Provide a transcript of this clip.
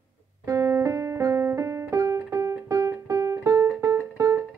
(no speech)